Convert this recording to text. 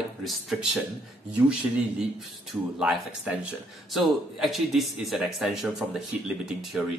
Restriction usually leads to life extension. So actually this is an extension from the heat limiting theory.